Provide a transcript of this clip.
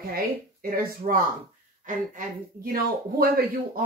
Okay? It is wrong. And you know, whoever you